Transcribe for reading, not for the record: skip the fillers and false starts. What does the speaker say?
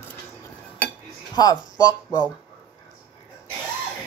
Hot fuck, bro.